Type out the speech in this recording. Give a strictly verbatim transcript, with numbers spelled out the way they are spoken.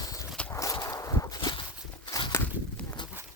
หนาว.